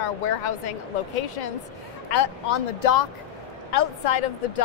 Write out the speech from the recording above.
Our warehousing locations on the dock, outside of the dock.